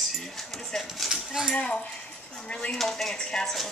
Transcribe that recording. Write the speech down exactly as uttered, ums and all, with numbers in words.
What is it? I don't know. I'm really hoping it's Castle.